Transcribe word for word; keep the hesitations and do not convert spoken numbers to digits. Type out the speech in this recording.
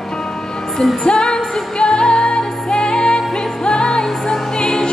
Sometimes you've gotta sacrifice the things.